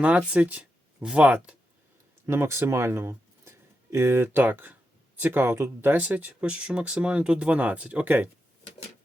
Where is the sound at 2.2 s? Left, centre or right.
Right.